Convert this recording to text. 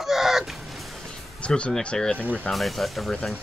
Let's go to the next area. I think we found everything.